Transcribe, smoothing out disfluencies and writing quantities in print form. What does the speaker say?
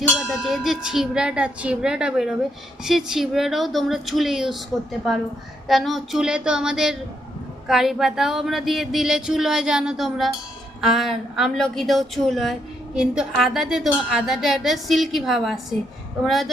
কথা হচ্ছে, এর যে ছিবড়াটা বেরোবে, সেই ছিবড়াটাও তোমরা চুলে ইউজ করতে পারো। কেন চুলে তো আমাদের কারি পাতাও আমরা দিয়ে দিলে চুল হয় জানো তোমরা, আর আমলকিতেও চুল হয়, কিন্তু আদাতে তো আদাটা একটা সিল্কি ভাব আসে। তোমরা হয়তো।